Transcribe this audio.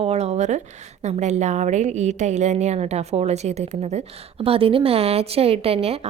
All over നമ്മുടെ എല്ലാവിടെയും ഈ ടൈൽ തന്നെയാണ് കേട്ടോ ഫോളോ ചെയ്തേക്കുന്നത്. അപ്പോൾ അതിന് മാച്ചായിട്ട് തന്നെ.